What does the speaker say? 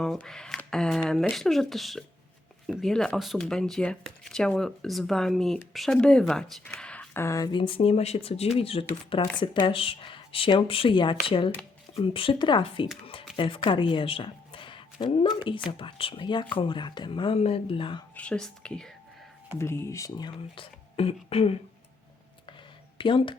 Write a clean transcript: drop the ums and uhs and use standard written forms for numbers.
Myślę, że też wiele osób będzie chciało z Wami przebywać, więc nie ma się co dziwić, że tu w pracy też się przyjaciel przytrafi w karierze. No i zobaczmy, jaką radę mamy dla wszystkich bliźniąt. Piątka.